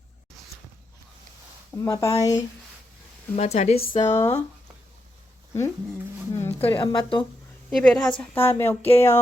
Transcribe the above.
엄마 바이. 엄마 잘 있어. 응? 응, 그래, 엄마 또 이별하자. 다음에 올게요.